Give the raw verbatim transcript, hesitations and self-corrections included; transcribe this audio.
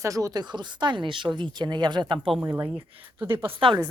Сажу той хрустальний, що Вітіни, я вже там помила їх. Туди поставлю.